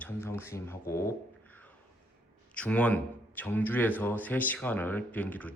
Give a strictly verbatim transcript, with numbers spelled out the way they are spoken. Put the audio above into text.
천상스님하고 중원 정주에서 세 시간을 비행기로.